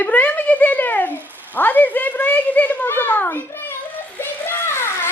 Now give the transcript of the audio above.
Zebraya mı gidelim? Hadi zebraya gidelim o zaman. Zebra yalnız zebra.